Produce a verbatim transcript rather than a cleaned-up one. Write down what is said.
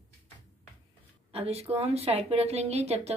अब इसको हम साइड पर रख लेंगे जब तक।